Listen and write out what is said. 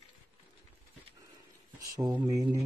So many.